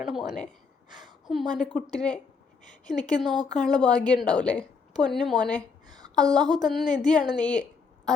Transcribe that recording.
മോനെ, ഉമ്മാന്റെ കുട്ടിനെ എനിക്ക് നോക്കാനുള്ള ഭാഗ്യം ഉണ്ടാവില്ലേ? പൊന്നു മോനെ, അള്ളാഹു തന്ന നിധിയാണ് നീ.